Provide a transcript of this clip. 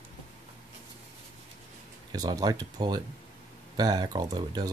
Because I'd like to pull it back, although it does